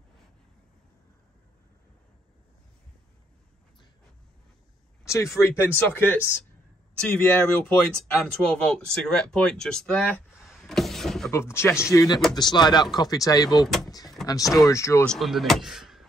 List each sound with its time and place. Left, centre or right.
5.0 s a sound: centre
5.4 s speech: centre
13.8 s vehicle: centre
14.2 s speech: centre
15.1 s speech: centre